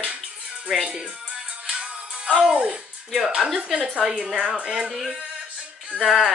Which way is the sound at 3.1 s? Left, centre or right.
Centre.